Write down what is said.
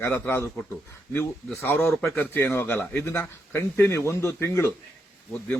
ಯಾರ ಹತ್ರ ಆದ್ರೂ ಕೊಟ್ಟು ನೀವು ಸಾವಿರಾರು ರೂಪಾಯಿ ಖರ್ಚು ಏನೂ ಆಗಲ್ಲ. ಇದನ್ನ ಕಂಟಿನ್ಯೂ ಒಂದು ತಿಂಗಳು.